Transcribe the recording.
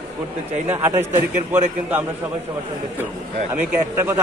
করতে চাই না। 28 তারিখের পরে কিন্তু আমরা সবাই সবার সঙ্গে চলবো। আমি কি একটা কথা।